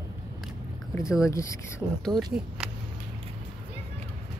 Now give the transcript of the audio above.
Кардиологический санаторий.